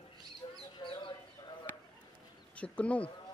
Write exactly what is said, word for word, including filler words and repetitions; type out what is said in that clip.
चिकनू।